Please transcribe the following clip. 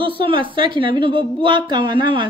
Bozosomba saki na bino, bobwakama na.